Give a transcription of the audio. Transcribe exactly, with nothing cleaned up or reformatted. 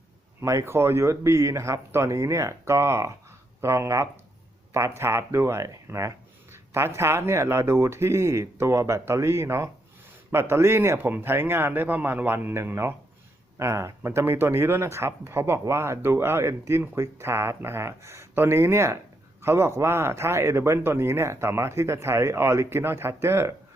Micro USB นะครับ ตัวนี้เนี่ยก็รองรับ Fast Charge ด้วยนะ Fast Charge เนี่ยเราดูที่ตัวแบตเตอรี่เนาะ แบตเตอรี่เนี่ยผมใช้งานได้ประมาณวันหนึ่งเนาะ อ่า มันจะมีตัวนี้ด้วยนะครับเขาบอกว่า Dual Engine Quick Charge นะฮะ ตัวนี้เนี่ยเขาบอกว่าถ้า Enable ตัวนี้เนี่ยสามารถที่จะใช้ Original Charger